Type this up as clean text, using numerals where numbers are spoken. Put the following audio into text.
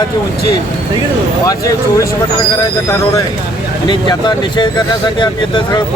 उंची 524 मीटर करायचं ठरवलं आहे आणि त्याचा निषेध करण्यासाठी आम्ही इथं सगळं.